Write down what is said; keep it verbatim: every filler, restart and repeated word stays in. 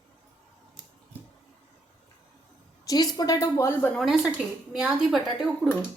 चीज potato ball बनवण्यासाठी मी आधी बटाटे उकडून.